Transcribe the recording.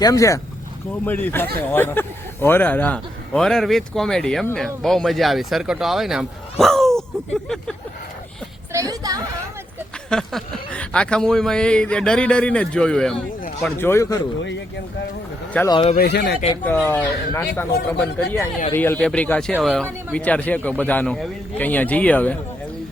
કેમ છે? કોમેડી સાથે હોરર. હોરર, હા, horror with comedy એમ ને. બહુ મજા આવી. સરકટો આવે ને આમ. આખા મૂવીમાં એ ડરી ડરીને જ જોયું એમ, પણ જોયું ખરું. ચાલો, હવે ભાઈ છે ને કંઈક નાસ્તાનો પ્રબંધ કરીએ. અહીંયા રિયલ પેપરિકા છે. હવે વિચાર છે કે બધાનો કે અહીંયા જઈએ હવે.